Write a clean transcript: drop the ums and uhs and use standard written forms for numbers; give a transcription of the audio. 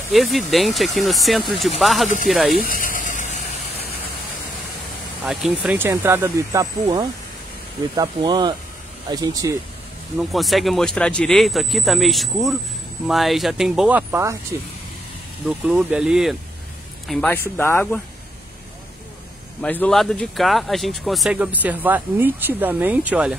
Evidente aqui no centro de Barra do Piraí. Aqui em frente à entrada do Itapuã. O Itapuã a gente não consegue mostrar direito aqui, tá meio escuro, mas já tem boa parte do clube ali embaixo d'água. Mas do lado de cá a gente consegue observar nitidamente, olha,